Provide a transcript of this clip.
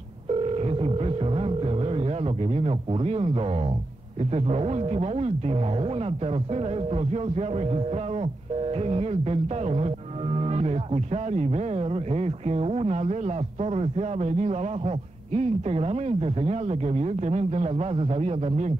Es impresionante ver ya lo que viene ocurriendo. Este es lo último, último. Una tercera explosión se ha registrado en el Pentágono. De escuchar y ver es que una de las torres se ha venido abajo íntegramente, señal de que evidentemente en las bases había también.